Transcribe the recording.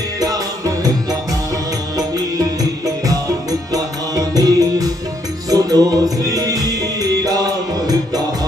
राम कहानी, राम कहानी सुनो श्री राम।